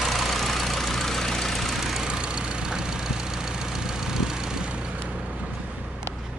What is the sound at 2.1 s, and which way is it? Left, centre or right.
Vehicle, right.